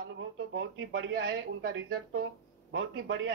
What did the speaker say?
अनुभव तो बहुत ही बढ़िया है, उनका रिजल्ट तो बहुत ही बढ़िया।